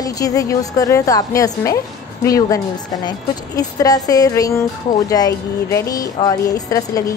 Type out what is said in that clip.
चीज़ें यूज़ कर रहे हो तो आपने उसमें glue gun use करना है। कुछ इस तरह से रिंग हो जाएगी रेडी और ये इस तरह से लगेगी।